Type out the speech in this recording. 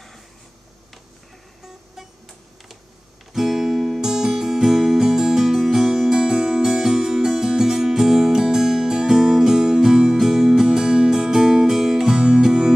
(no speech)